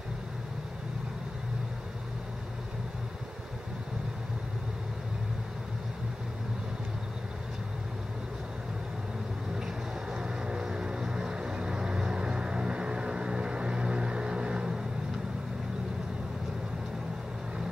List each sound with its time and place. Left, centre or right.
10.1 s music: right